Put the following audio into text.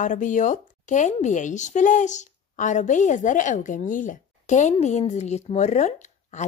العربيات كان بيعيش فلاش، عربية زرقاء وجميلة. كان بينزل يتمرن.